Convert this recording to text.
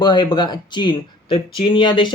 आहे बघा चीन. तर चीन या देशात.